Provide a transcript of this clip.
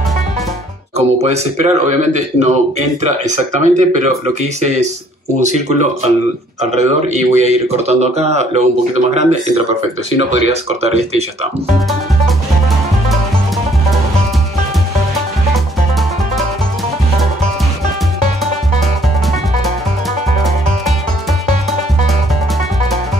Como puedes esperar, obviamente no entra exactamente, pero lo que hice es un círculo alrededor y voy a ir cortando acá, luego un poquito más grande, entra perfecto. Si no, podrías cortar este y ya está.